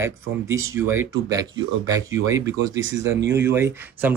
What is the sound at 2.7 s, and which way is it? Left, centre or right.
Speech, right.